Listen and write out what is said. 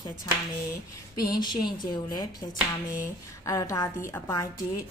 ဖြတ်ချမယ်။ ပြီးရင် ရှေ့ကျဲကိုလည်း ဖြတ်ချမယ်။ အဲ့တော့ ဒါဒီအပိုင်း1။